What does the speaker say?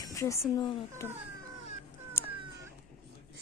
Şifresini unuttum.